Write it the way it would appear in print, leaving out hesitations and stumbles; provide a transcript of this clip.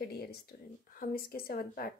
Dear student, हम इसके seventh part.